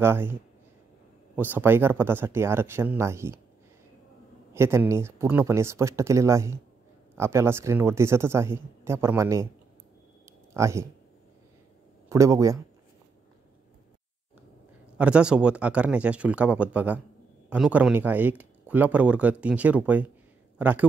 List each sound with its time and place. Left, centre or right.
0.0 s speech: centre
4.6 s speech: centre
10.5 s speech: centre
12.1 s speech: centre
15.0 s speech: centre